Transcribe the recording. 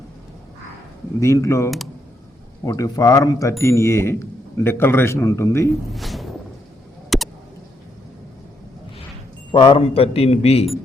దీంట్లో ఒకటి form 13A declaration ఉంటుంది, ఫార్మ్ 13B.